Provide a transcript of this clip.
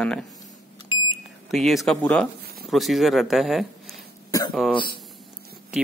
है। तो ये इसका पूरा प्रोसीजर रहता है। की।